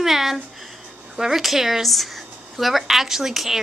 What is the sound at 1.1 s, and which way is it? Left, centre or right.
A woman's voice, centre.